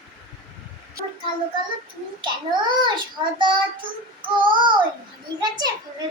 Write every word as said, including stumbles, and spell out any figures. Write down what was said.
আমার কালো কালো চুল কেন, সাদা চুল কই? ঠিক আছে।